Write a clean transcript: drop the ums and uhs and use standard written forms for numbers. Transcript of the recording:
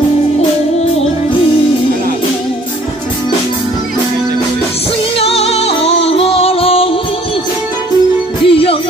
酸仔龙，你。